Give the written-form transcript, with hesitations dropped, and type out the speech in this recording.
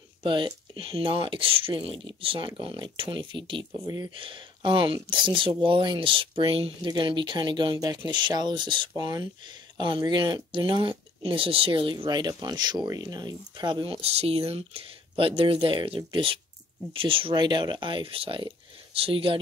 but not extremely deep. It's not going like 20 feet deep over here. Since the walleye in the spring, they're going to be kind of going back in the shallows to spawn. They're not necessarily right up on shore, you know, you probably won't see them, but they're there. They're just right out of eyesight. So you got to